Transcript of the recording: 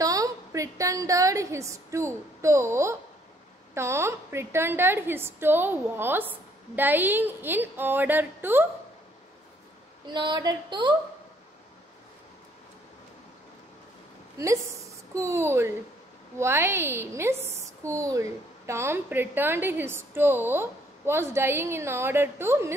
Tom pretended his toe was dying in order to miss school. Why miss school? Tom pretended his toe was dying in order to miss.